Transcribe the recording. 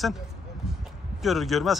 Görür görmez.